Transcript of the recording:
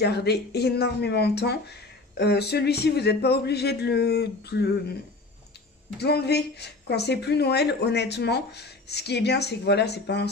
Garder énormément de temps. Celui-ci, vous n'êtes pas obligé de l'enlever quand c'est plus Noël, honnêtement. Ce qui est bien, c'est que voilà, c'est pas un